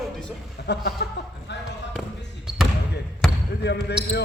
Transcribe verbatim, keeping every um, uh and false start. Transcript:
것도 있어? 오케이. 일 대 영 일 대 영.